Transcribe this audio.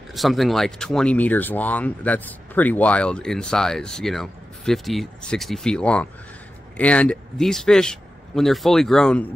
Something like 20 meters long. That's pretty wild in size, you know, 50, 60 feet long. And these fish, when they're fully grown,